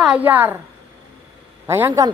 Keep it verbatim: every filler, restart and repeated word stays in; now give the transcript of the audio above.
Bayar. Bayangkan.